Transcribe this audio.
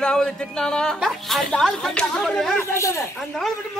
ஏதாவது திட்டினானா? அந்த ஆள். அந்த ஆள்.